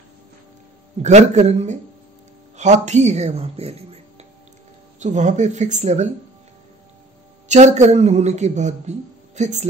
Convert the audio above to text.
घर करण में हाथी है वहां पे एलिमेंट, तो वहां पे फिक्स लेवल, चर करण होने के बाद भी फिक्स।